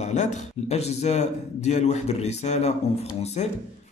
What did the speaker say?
Lettre، الاجزاء ديال واحد الرسالة en français.